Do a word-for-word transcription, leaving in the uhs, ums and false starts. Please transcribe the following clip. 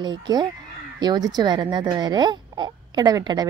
യോജിച്ച് വരുന്നത് വരെ ഇടവിട്ടിടവിട്ട്.